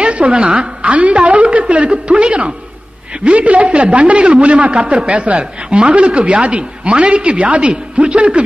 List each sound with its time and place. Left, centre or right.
0.0 s a woman's voice: right